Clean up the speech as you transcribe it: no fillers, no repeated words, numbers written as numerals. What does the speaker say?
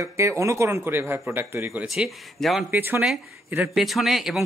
অনুকরণ করে এভাবে প্রোডাক্ট তৈরি করেছি। যেমন পেছনে, এটার পেছনে এবং